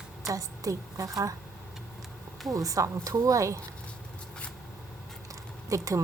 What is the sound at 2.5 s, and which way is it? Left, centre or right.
A woman's voice, right.